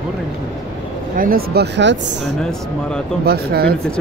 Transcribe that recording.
انس بخات. انس ماراثون. بخات.